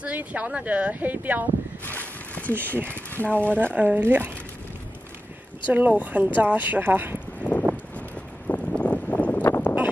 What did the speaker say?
是一条那个黑鲷。继续拿我的饵料，这肉很扎实哈。